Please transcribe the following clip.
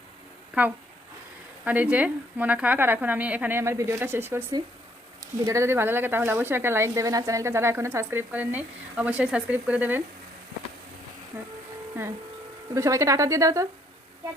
খাও। আর এই যে মোনা খাক। আর এখন আমি এখানে আমার ভিডিওটা শেষ করছি। ভিডিওটা যদি ভালো লাগে তাহলে অবশ্যই একটা লাইক দেবেন, আর চ্যানেলটা যারা এখনও সাবস্ক্রাইব করেননি অবশ্যই সাবস্ক্রাইব করে দেবেন। হ্যাঁ হ্যাঁ, একটু সবাইকে টাটা দিয়ে দাও তো।